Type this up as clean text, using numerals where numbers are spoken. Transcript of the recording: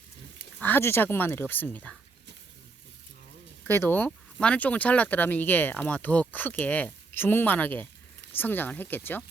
아주 작은 마늘이 없습니다. 그래도 마늘종을 잘랐더라면 이게 아마 더 크게 주먹만하게 성장을 했겠죠.